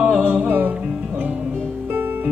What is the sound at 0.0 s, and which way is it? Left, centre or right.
Music, right.